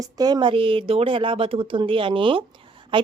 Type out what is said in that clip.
మరి దూడ ఎలా బతుకుతుంది అని.